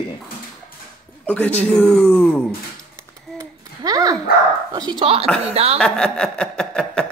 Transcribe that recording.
Look at you. Huh? Oh, she talking to you, Dom.